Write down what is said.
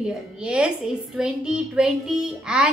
Yes, it's 2020 and